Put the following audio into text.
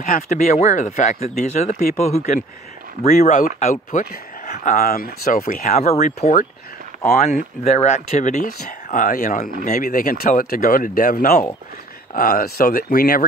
Have to be aware of the fact that these are the people who can reroute output. So if we have a report on their activities, you know, maybe they can tell it to go to /dev/null, so that we never